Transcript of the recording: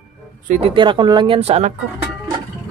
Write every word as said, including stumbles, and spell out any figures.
So ititira ko na lang yan sa anak ko.